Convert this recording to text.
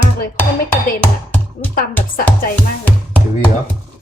ากเลยเพราะมันไม่กระเด็นอ่ะมันตำแบบสะใจมากเลย Skal vi, ja?